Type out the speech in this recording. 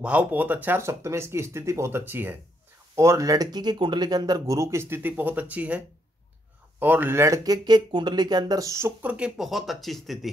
भाव बहुत अच्छा है और सप्तमेश की स्थिति बहुत अच्छी है। और लड़की की कुंडली के अंदर गुरु की स्थिति बहुत अच्छी है और लड़के के कुंडली के अंदर शुक्र की बहुत अच्छी स्थिति।